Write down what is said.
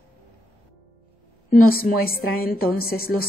Nos muestra entonces los